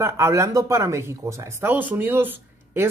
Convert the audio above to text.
Hablando para México, o sea, Estados Unidos es